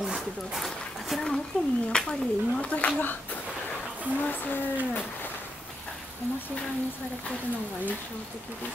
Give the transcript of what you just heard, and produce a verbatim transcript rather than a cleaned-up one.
ですけど、あちらの奥にね、やっぱり鶏がいます。放し飼いにされてるのが印象的です。